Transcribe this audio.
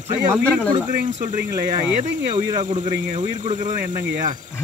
மந்திரங்கள் கொடுக்குறீங்கன்னு சொல்றீங்களா? எதுங்க உயிரா கொடுக்குறீங்க? உயிர் கொடுக்குறது என்னங்கய்யா?